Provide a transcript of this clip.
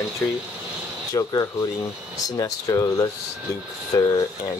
Sentry, Joker holding Sinestro, Lex Luthor, and